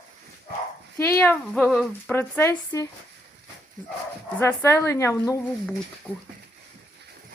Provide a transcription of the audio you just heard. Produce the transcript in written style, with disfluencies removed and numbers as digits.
Фея в процесі заселення в нову будку.